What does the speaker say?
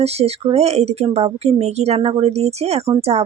শেষ করে এইদিকে বাবুকে ম্যাগি রান্না করে দিয়েছি, এখন চা।